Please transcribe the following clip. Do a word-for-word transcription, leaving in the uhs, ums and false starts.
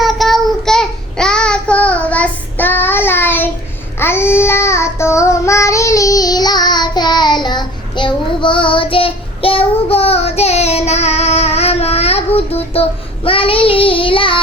কাউকে রাখো বাসতলায়। আল্লাহ তোমার লীলা খেলা কেউ বোঝে, কেউ বোঝে না। মাবুদ তোমার লীলা।